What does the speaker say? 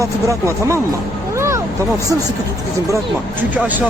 Bırakma, tamam mı? Tamam. Tamam, sımsıkı tut kızım, bırakma. Çünkü aşağı.